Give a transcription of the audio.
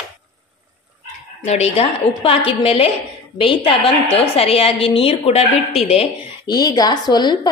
ನೋಡಿ, ಈಗ ಉಪ್ಪು ಹಾಕಿದ ಮೇಲೆ ಬೇಯ್ತಾ ಬಂತು, ಸರಿಯಾಗಿ ನೀರು ಕೂಡ ಬಿಟ್ಟಿದೆ. ಈಗ ಸ್ವಲ್ಪ.